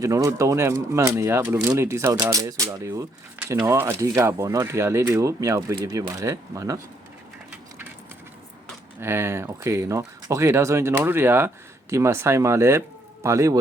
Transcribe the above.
ကျွန်တော်တို့သုံးတဲ့မှန်တွေကဘယ်လိုမျိုးလေးတိဆောက်ထားလဲဆိုတာလေးကိုကျွန်တော်အဓိကပေါ့နော်ဒီဟာလေးတွေကိုမျှဝေပေးခြင်းဖြစ်ပါတယ်မှာနော်အဲ okay နော်။ Okay ဒါဆိုရင်ကျွန်တော်တို့တွေကဒီမှာဆိုင်မှာလဲဘာလေးဝယ်။